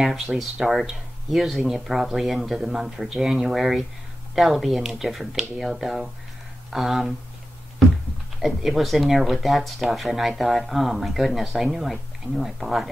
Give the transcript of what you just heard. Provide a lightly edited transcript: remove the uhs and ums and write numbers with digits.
Actually start using it probably into the month for January. That'll be in a different video though. It was in there with that stuff, and I thought, oh my goodness, I knew I bought